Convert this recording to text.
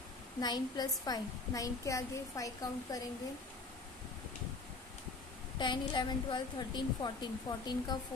9 plus 5, 9 के आगे 5 count करेंगे। 10, 11, 12, 13, 14, 14 का 4।